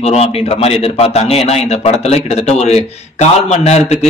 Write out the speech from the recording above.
வரும் அப்படின்ற மாதிரி எதிர்பார்த்தாங்க. ஏன்னா இந்த படத்துல கிட்டத்தட்ட ஒரு கால் மணி நேரத்துக்கு